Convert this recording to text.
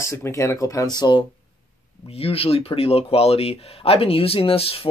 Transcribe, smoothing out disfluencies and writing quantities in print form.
Mechanical pencil, usually pretty low quality. I've been using this